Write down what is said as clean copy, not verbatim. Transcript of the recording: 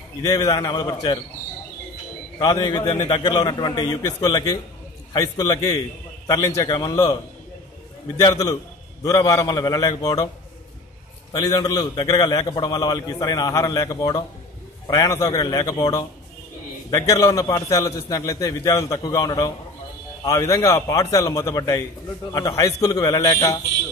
ఇదే విధానాన్ని అమలుపరిచారు. ప్రాథమిక విద్యని దగ్గరలో ఉన్నటువంటి యూపీ స్కూళ్ళకి, హై స్కూళ్ళకి తరలించే క్రమంలో విద్యార్థులు దూరభారం వల్ల వెళ్ళలేకపోవడం, తల్లిదండ్రులు దగ్గరగా లేకపోవడం వల్ల వాళ్ళకి సరైన ఆహారం లేకపోవడం, ప్రయాణ సౌకర్యం లేకపోవడం, దగ్గరలో ఉన్న పాఠశాలలో చూసినట్లయితే విద్యార్థులు తక్కువగా ఉండడం, ఆ విధంగా పాఠశాలలు మూతపడ్డాయి. అటు హై స్కూల్కు వెళ్ళలేక.